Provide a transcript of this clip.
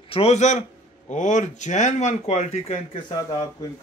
Trouser और genuine quality का इनके साथ आपको।